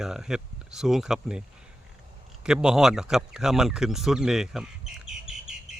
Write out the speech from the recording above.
เฮ็ดสูงครับนี่ เก็บบ่ฮอดดอกครับ ถ้ามันขึ้นสุดนี่ครับ